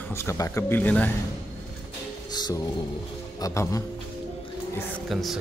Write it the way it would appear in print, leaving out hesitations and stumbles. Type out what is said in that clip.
उसका बैकअप भी लेना है। सो अब हम इस।